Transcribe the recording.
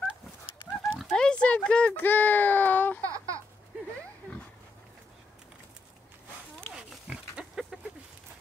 That's a good girl.